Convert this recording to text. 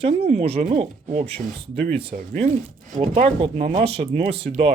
Тяну, може, ну, в общем, дивіться, він отак от на наше дно сідає.